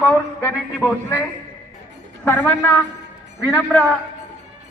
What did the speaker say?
पौर गणेशजी भोसले, सर्वांना विनम्र.